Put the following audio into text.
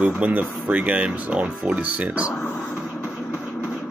We win the free games on 40 cents.